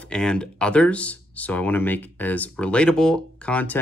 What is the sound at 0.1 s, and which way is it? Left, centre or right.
Speech, centre.